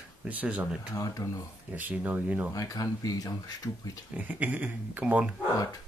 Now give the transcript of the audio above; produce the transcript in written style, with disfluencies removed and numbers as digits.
What it says on it? I don't know. Yes, you know, you know. I can't read, I'm stupid. Come on. What?